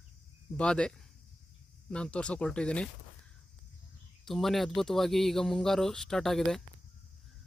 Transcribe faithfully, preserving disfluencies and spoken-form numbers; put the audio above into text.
ಬಾಧೆ ನಾನು ತೋರ್ಸೋಕೆ ಹೊರಟಿದ್ದೀನಿ. ತುಂಬಾ ಅದ್ಭುತವಾಗಿ ಈಗ ಮುಂಗಾರು ಸ್ಟಾರ್ಟ್ ಆಗಿದೆ.